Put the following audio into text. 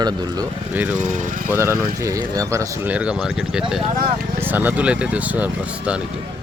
దుళ్ళు వీరు కోదాడ నుంచి వ్యాపారస్తులు నేరుగా మార్కెట్కి అయితే సన్నద్దులు అయితే తెస్తున్నారు ప్రస్తుతానికి.